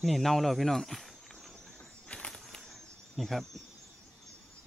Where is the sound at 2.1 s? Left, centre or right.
Left.